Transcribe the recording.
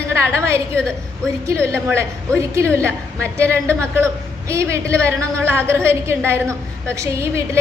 നിങ്ങളുടെ അടവായിരിക്കും ഇത്. ഒരിക്കലുമില്ല മോളെ, ഒരിക്കലുമില്ല. മറ്റേ രണ്ട് മക്കളും ഈ വീട്ടിൽ വരണം എന്നുള്ള ആഗ്രഹം എനിക്കുണ്ടായിരുന്നു. പക്ഷേ ഈ വീട്ടിലേക്ക്.